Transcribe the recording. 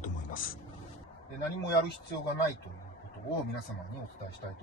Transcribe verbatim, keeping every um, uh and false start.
と思います。で、何もやる必要がないということを皆様にお伝えしたいと。